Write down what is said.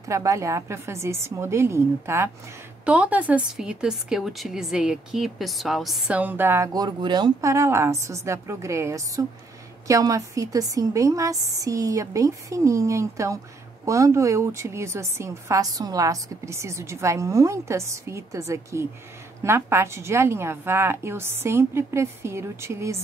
Trabalhar para fazer esse modelinho, tá? Todas as fitas que eu utilizei aqui, pessoal, são da Gorgurão para Laços, da Progresso, que é uma fita, assim, bem macia, bem fininha. Então, quando eu utilizo assim, faço um laço que preciso de vai muitas fitas aqui na parte de alinhavar, eu sempre prefiro utilizar.